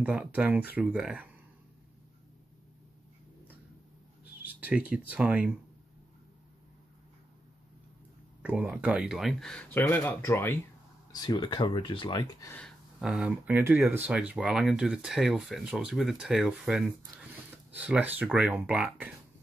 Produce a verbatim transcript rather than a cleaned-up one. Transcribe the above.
That down through there. Just take your time, draw that guideline. So I'm gonna let that dry, see what the coverage is like. Um, I'm gonna do the other side as well. I'm gonna do the tail fin. So obviously with the tail fin, Celestra Grey on black.